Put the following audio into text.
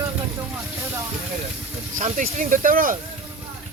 শান্ত string ধরতে পারো।